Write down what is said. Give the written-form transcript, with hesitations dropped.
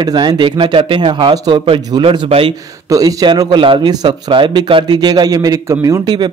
Design देखना चाहते हैं, खास तौर पर ज्वेलर्स भाई, तो इस चैनल को लाजमी सब्सक्राइब भी कर दीजिएगा। ये मेरी कम्युनिटी पे।